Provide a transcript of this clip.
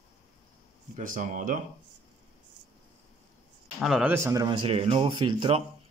In questo modo. Allora, adesso andremo a inserire il nuovo filtro.